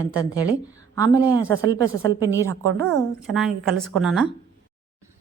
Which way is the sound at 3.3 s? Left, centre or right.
Centre.